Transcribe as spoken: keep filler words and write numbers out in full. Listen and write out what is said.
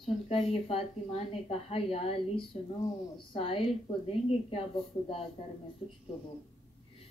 सुनकर ये फातिमा ने कहा, या अली सुनो, साइल को देंगे क्या बखुदा घर में कुछ तो हो।